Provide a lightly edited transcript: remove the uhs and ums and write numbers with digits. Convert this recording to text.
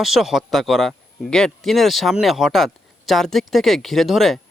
হত্যা করা। গেট 3-এর সামনে হঠাৎ চারদিক থেকে ঘিরে ধরে।